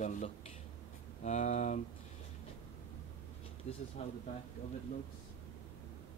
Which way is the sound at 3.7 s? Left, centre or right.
Left.